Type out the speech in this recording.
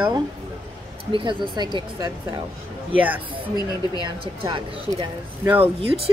Because the psychic said so. Yes. We need to be on TikTok. She does. No, YouTube.